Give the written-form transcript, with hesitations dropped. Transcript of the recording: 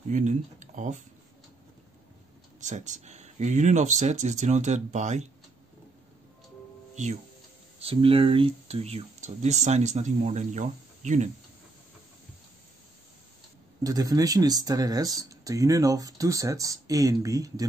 Union of sets. Your union of sets is denoted by U, similarly to U. So this sign is nothing more than your union. The definition is stated as the union of two sets A and B.